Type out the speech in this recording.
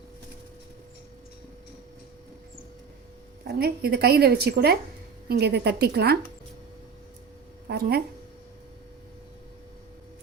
பாருங்கள், இது கையில் வச்சு கூட நீங்கள் இதை தட்டிக்கலாம். பாருங்கள்.